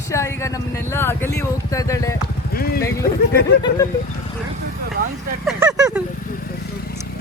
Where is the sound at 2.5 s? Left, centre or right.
Left.